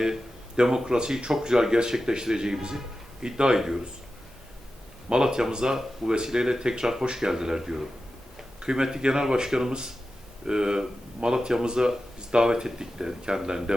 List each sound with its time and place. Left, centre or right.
0.0 s speech: right
5.0 s speech: right